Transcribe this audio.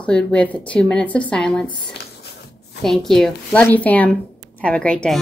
Conclude with 2 minutes of silence. Thank you. Love you, fam. Have a great day.